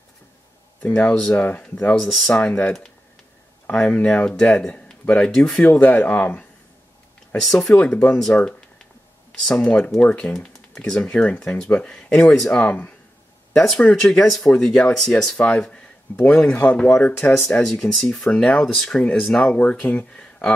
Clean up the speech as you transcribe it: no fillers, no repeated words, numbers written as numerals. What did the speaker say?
I think that was the sign that I'm now dead. But I do feel that I still feel like the buttons are somewhat working because I'm hearing things. But anyways, that's pretty much it, guys, for the Galaxy S5 boiling hot water test. As you can see, for now the screen is not working.